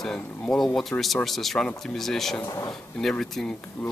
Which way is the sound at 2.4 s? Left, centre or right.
Left.